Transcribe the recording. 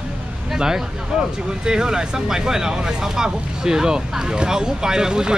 来，一份这好来300块啦，来300块。蟹肉有。啊，500。这附近。